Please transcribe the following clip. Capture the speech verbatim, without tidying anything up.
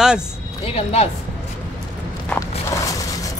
एक अंदाज.